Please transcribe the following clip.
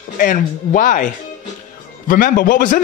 And why? Remember, what was in